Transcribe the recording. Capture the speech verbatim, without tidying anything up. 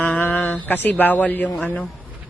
Ah, kasi bawal yung ano.